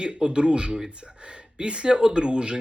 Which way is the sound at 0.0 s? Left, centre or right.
Right.